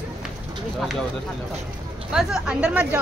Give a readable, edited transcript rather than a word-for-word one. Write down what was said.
जाओ जाओ, उधर से जाओ। बस अंदर मत जाओ।